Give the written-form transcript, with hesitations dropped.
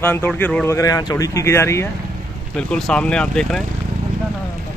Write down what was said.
मकान तोड़ के रोड वगैरह यहाँ चौड़ी की जा रही है, बिल्कुल सामने आप देख रहे हैं।